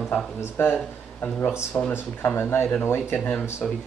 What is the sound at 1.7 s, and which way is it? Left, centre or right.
Speech, left.